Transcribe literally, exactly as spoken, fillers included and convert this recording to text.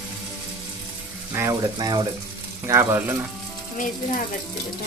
नाही आवडत, नाही आवडत, घाबरलो ना. मीच घाबरते.